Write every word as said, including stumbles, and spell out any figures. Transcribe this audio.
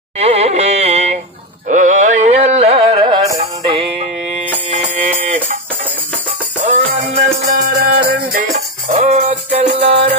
ఓ ఎల్లారా రండి, ఓ అన్నల్లారా రండి, ఓ అక్కల్లారా.